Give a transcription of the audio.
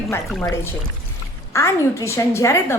માંથી મળે છે. આ ન્યુટ્રિશન જ્યારે તમે